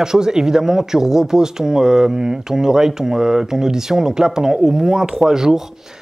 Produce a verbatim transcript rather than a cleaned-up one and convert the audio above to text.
Première chose, évidemment, tu reposes ton, euh, ton oreille, ton, euh, ton audition. Donc là, pendant au moins trois jours,